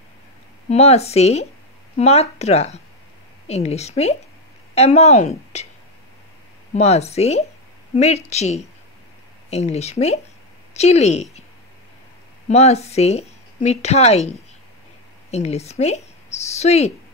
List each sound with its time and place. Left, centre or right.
0.7 s speech: centre
6.7 s a woman's voice: centre
12.4 s speech: centre
15.3 s speech: centre